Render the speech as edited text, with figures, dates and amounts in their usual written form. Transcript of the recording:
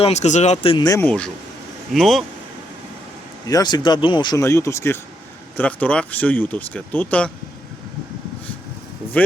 Вам сказати не можу. Но я завжди думав, що на ютовських тракторах все ютовське. Тут.